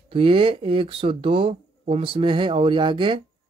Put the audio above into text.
तो ये 102 ओम्स में है और ये आगे।